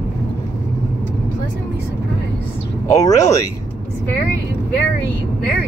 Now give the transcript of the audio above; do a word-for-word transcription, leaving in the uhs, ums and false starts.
Pleasantly surprised. Oh, really? It's very, very, very.